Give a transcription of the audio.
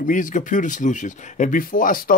Eazy Computer Solutions. And before I start